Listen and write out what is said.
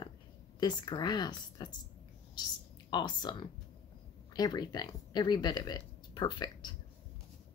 This grass, that's just awesome. Everything, every bit of it, it's perfect.